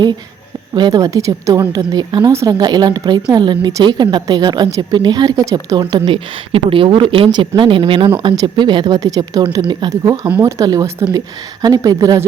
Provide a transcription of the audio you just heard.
వేదవతి చెప్తూ ఉంటుంది. అనవసరంగా ఇలాంటి ప్రయత్నాలన్నీ చేయకండి అత్తయ్య గారు అని చెప్పి నిహారిక చెప్తూ ఉంటుంది. ఇప్పుడు ఎవరు ఏం చెప్పినా నేను వినను అని చెప్పి వేదవతి చెప్తూ ఉంటుంది. అదిగో అమ్మోరు తల్లి వస్తుంది అని పెద్దిరాజు.